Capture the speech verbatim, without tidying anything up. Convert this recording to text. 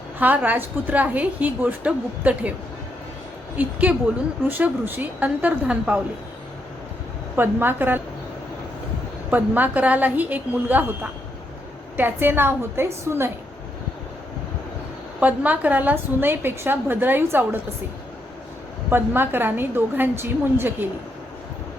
हा राजपुत्र आहे ही गोष्ट गुप्त ठेव. इतके बोलून ऋषभ ऋषी अंतर्धान पावले. पद्माकरा पद्माकरालाही एक मुलगा होता. त्याचे नाव होते सुनय. पद्माकराला सुनयपेक्षा भद्रायूच आवडत असे. पद्माकराने दोघांची मुंज केली.